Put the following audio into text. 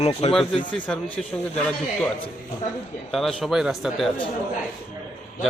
Emergency সার্ভিসের সঙ্গে যারা যুক্ত আছে, তারা সবাই রাস্তাতে আছে।